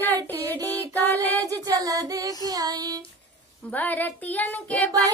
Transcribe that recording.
TD college चला देख आई। भरतियन के।